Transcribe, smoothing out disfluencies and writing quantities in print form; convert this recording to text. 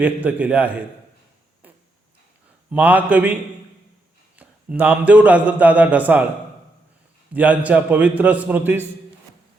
व्यक्त केल्या आहेत. महाकवी नामदेव दादा ढसाळ यांच्या पवित्र स्मृतीस.